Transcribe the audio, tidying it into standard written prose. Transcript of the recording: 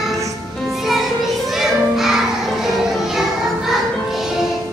Sesame soup out of little yellow pumpkin.